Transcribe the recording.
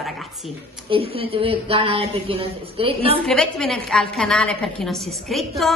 Ragazzi, iscrivetevi al canale per chi non si è iscritto. Iscrivetevi al canale per chi non si è iscritto.